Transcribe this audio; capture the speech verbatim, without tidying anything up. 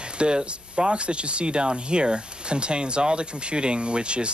The box that you see down here contains all the computing which is